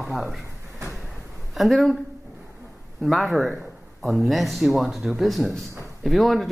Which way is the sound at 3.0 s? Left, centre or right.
Centre.